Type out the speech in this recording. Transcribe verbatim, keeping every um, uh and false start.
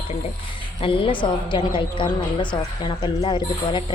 നല്ല സോഫ്റ്റാണ്, കഴിക്കാൻ നല്ല സോഫ്റ്റാണ്. അപ്പോൾ എല്ലാവരും ഇതുപോലെ.